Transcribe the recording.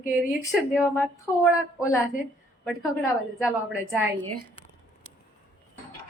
કે રિએક્શન દેવામાં થોડાક ઓલા છે, બટ ખખડાવે છે. ચાલો, આપણે જઈએ.